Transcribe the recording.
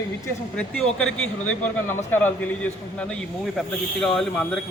విచ్చేసిన ప్రతి ఒక్కరికి హృదయపూర్వక నమస్కారాలు తెలియజేసుకుంటున్నాను. ఈ మూవీ పెద్ద హిట్ కావాలి, మా అందరికి.